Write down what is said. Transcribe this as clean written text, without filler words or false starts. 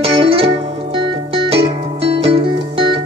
(no speech)